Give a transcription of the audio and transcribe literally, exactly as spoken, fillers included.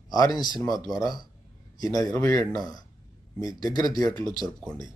Orange cinema ద్వారా ఈ నెల ఇరవై ఏడున మీ దగ్గర థియేటర్లో జరుపుకోండి.